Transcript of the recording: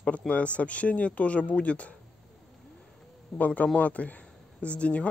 Транспортное сообщение тоже будет. Банкоматы с деньгами.